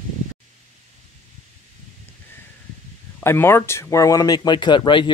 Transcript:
I marked where I want to make my cut right here.